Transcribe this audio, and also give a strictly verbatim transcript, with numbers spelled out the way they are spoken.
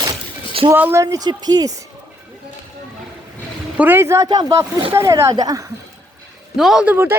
Çuvalların içi pis. Burayı zaten bakmışlar herhalde. Ne oldu burada?